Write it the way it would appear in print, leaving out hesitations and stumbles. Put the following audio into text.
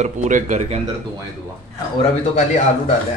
और पूरे घर के अंदर धुआं ही धुआं। और अभी तो खाली आलू डाले।